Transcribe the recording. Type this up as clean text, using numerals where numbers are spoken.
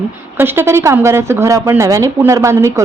कष्टकरी कामगाराचं घर आपण नव्याने पुनर्बांधणी करू.